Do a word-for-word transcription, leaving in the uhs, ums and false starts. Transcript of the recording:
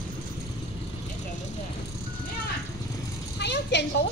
没有啊，他要剪头。